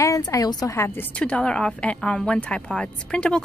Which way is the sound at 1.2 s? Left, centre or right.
Centre.